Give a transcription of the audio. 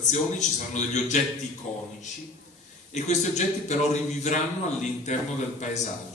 Ci saranno degli oggetti iconici e questi oggetti però rivivranno all'interno del paesaggio.